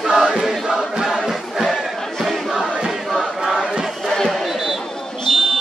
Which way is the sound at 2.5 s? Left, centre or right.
Centre.